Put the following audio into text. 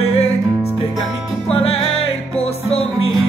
Spiegami tu qual è il posto migliore.